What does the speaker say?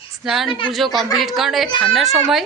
স্নান পুজো কমপ্লিট, কারণ এই ঠান্ডার সময়।